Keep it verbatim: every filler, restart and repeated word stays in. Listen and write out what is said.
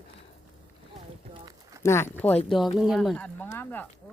น่ะพออีกดอกหนึงเห็นบ่ อันบ่งามแล้ว